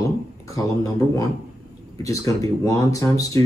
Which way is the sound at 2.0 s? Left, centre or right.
Centre.